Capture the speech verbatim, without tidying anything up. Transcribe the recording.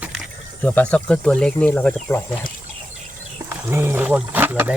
ส่วนปลาซัคเกอร์ตัวเล็กนี่เราก็จะปล่อยนะครับ นี่ทุกคนเราได้